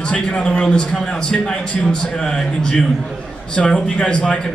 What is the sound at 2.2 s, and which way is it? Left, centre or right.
A man's voice, centre.